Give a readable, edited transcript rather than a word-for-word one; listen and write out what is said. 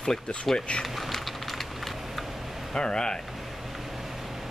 Flick the switch. All right.